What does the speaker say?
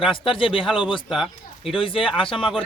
রাস্তার যে বেহাল অবস্থা, এটা হচ্ছে আসামাগর।